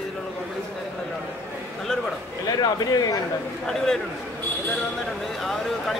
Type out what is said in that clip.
രീതിയിലുള്ള കോമഡീസും കാര്യങ്ങളെല്ലാം ഉണ്ട്. നല്ലൊരു പടം. എല്ലാവരും അഭിനയം എങ്ങനെയുണ്ടായിരുന്നു? അടിപൊളിയായിട്ടുണ്ട്, എല്ലാവരും നന്നായിട്ടുണ്ട്. ആ ഒരു കണി.